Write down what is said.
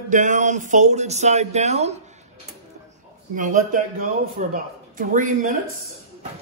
Down, folded side down. I'm gonna let that go for about 3 minutes.